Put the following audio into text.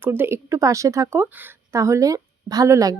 করে দিয়ে একটু পাশে থাকো, তাহলে ভালো লাগবে।